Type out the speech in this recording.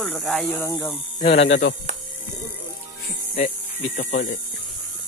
Kayo langgam. Ano lang to? Eh, dito ko eh.